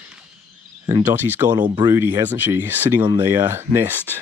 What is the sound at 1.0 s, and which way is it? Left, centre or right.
Speech, right.